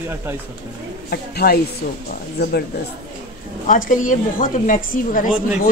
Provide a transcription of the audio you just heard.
2800 का। 2800 का, ज़बरदस्त। आजकल ये बहुत मैक्सी वगैरह इसकी बहुत।